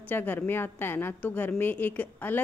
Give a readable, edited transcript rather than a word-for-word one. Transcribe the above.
बच्चा घर में आता है ना तो घर में एक अलग।